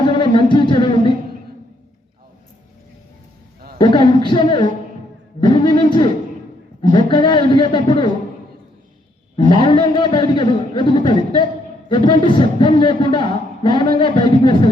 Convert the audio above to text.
సమాజంలో మంచి చెడు ఉంది. ఒక వృక్షము భూమి నుంచి మొక్కగా ఎదిగేటప్పుడు మౌనంగా బయటికి ఎదుగుతుంది. అంటే ఎటువంటి శబ్దం లేకుండా మౌనంగా బయటికి వస్తుంది.